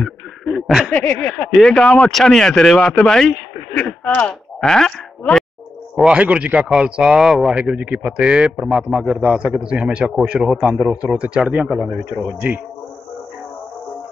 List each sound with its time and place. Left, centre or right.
0.0 s chuckle: centre
0.9 s speech: centre
4.0 s speech: centre
4.3 s speech: centre
6.1 s a man's voice: centre